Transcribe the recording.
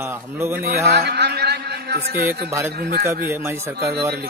हम लोगों ने यहाँ इसके एक भारत भूमिका भी है, माजी सरकार द्वारा।